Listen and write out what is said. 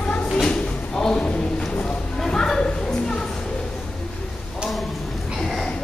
Only. My mother would kiss me on the street. Only.